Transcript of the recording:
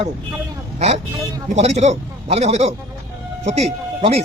হ্যাঁ, তুমি কথা দিচ্ছ তো? ভালো মেয়ে হবে তো? সত্যি প্রমিস?